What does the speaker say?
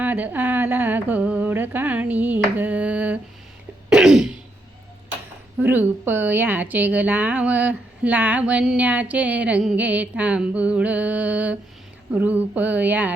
आला गोड काणी ग. रुपयाचे ग लावण्याचे रंगे तांबूळ, रुपया.